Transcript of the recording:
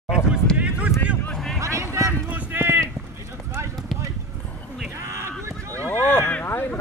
Ja, rein.